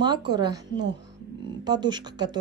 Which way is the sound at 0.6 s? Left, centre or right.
Right.